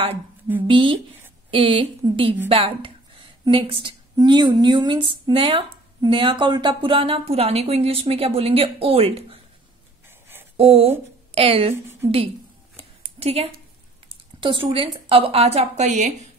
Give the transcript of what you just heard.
BAD, bad. Next new, new means नया, नया का उल्टा पुराना, पुराने को इंग्लिश में क्या बोलेंगे? Old, OLD। ठीक है, तो स्टूडेंट्स अब आज आपका ये